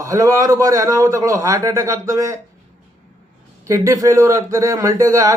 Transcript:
ಹಲವಾರು ಬಾರಿ ಅನಾಹುತಗಳು, ಹಾರ್ಟ್ ಅಟ್ಯಾಕ್ ಆಗ್ತವೆ, ಕಿಡ್ನಿ ಫೇಲ್ಯೂರ್ ಆಗ್ತದೆ, ಮಲ್ಟಿ.